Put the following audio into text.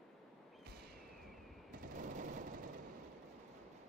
(no speech)